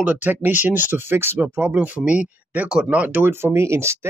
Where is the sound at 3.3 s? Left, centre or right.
Right.